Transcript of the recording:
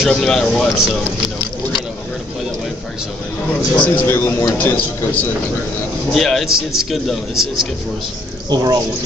Up no matter what. So we're gonna play that way and practice that way. It seems to be a little more intense with Coach Saban here now. Yeah, it's good though. It's good for us. Overall, what